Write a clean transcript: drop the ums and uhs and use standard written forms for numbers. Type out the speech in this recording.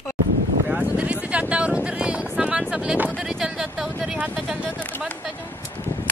उधर ही से जाता और उधर ही सामान सब लेके उधर ही चल जाता, उधर ही हाथ चल जाता तो बनता जाओ।